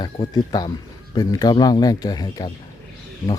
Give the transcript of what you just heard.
กดติดตามเป็นกำลังแรงใจให้กัน เนาะ